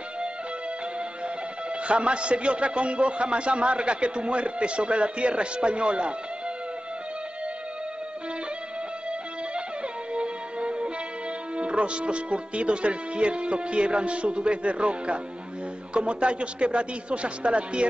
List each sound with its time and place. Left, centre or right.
1.9 s a man's voice: right
10.1 s music: right
11.5 s a man's voice: right